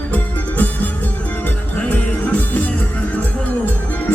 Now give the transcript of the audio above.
ให้คำแท้กับผู้